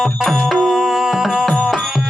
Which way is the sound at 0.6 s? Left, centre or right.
Centre.